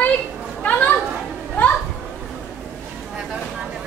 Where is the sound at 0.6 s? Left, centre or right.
Centre.